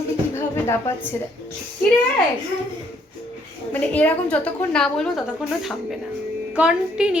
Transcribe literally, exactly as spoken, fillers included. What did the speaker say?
কিভাবে দাপাচ্ছে কি রে, মানে এরকম যতক্ষণ না বলবো ততক্ষণ ও থামবে না, কন্টিনিউ।